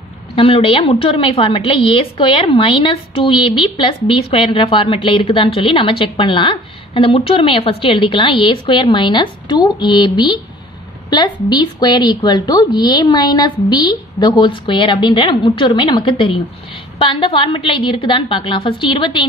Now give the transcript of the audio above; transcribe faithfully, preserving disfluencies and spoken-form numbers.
நம்மளுடைய முற்றொருமை ஃபார்மெட்டில் A square minus two AB plus B ஸ்கொயர்ன்ற ஃபார்மெட்டில் இருக்குதான்னு சொல்லி நம்ம செக் பண்ணலாம். அந்த முற்றொருமையை ஃபஸ்ட்டு எழுதிக்கலாம். A square minus two AB plus B square equal to A minus B the whole square அப்படின்ற முற்றொருமை நமக்கு தெரியும். இப்போ அந்த ஃபார்மெட்டில் இது இருக்குதான்னு பார்க்கலாம். ஃபஸ்ட்டு இருபத்தைந்து.